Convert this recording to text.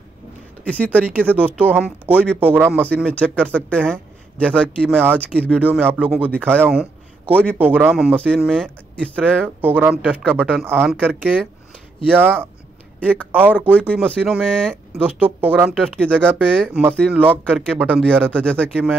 तो इसी तरीके से दोस्तों हम कोई भी प्रोग्राम मशीन में चेक कर सकते हैं। जैसा कि मैं आज की इस वीडियो में आप लोगों को दिखाया हूँ, कोई भी प्रोग्राम हम मशीन में इस तरह प्रोग्राम टेस्ट का बटन ऑन करके, या एक और कोई कोई मशीनों में दोस्तों प्रोग्राम टेस्ट की जगह पे मशीन लॉक करके बटन दिया रहता है। जैसा कि मैं